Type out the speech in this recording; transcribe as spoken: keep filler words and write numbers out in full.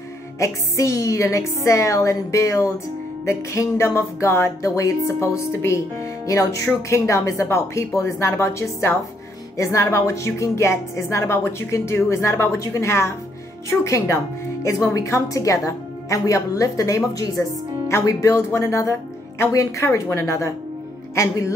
Exceed and excel and build the kingdom of God the way it's supposed to be. You know, true kingdom is about people. It's not about yourself. It's not about what you can get. It's not about what you can do. It's not about what you can have. True kingdom is when we come together and we uplift the name of Jesus and we build one another and we encourage one another and we